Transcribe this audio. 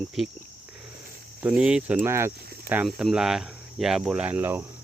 พริก ตัวนี้ส่วนมากตามตำรายาโบราณเรา